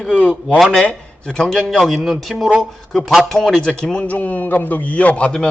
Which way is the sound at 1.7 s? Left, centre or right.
Centre.